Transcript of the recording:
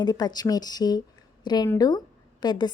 పచ్చిమిర్చి, 2 పెద్ద.